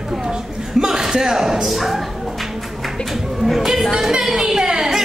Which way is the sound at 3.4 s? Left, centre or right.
Centre.